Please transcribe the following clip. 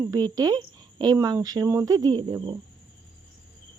বেটে এই মাংসের মধ্যে দিয়ে দেব।